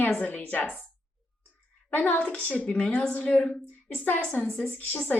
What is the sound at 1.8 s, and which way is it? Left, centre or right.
Speech, left.